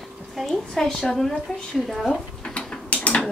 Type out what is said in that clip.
Ready? So I showed them the prosciutto.